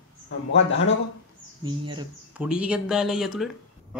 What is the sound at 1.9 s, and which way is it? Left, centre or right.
Speech, centre.